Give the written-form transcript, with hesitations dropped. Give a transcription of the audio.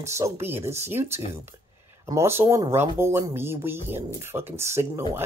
So be it. It's YouTube. I'm also on Rumble and MeWe and fucking Signal.